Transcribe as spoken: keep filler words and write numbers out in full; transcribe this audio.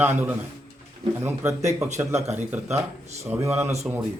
आंदोलन आहे आणि मग प्रत्येक पक्षातला कार्यकर्ता स्वाभिमानानं समोर येईल.